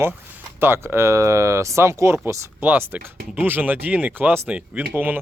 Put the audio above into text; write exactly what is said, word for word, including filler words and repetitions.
Так, е, сам корпус, пластик, дуже надійний, класний. Він, по-моєму,